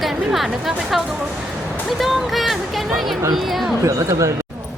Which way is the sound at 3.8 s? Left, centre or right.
Right.